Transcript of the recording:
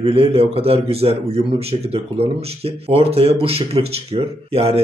Birbirleriyle o kadar güzel, uyumlu bir şekilde kullanılmış ki ortaya bu şıklık çıkıyor. Yani.